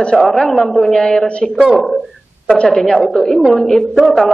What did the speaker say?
Seseorang mempunyai resiko terjadinya autoimun itu kalau